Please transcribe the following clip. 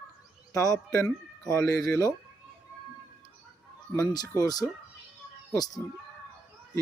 Top 10 కాలేజీలో మంచి course వస్తుంది.